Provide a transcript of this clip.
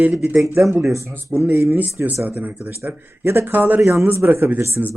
Bir denklem buluyorsunuz. Bunun eğimini istiyor zaten arkadaşlar. Ya da K'ları yalnız bırakabilirsiniz.